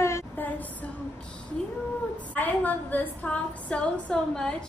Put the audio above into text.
That is so cute. I love this top so, so much.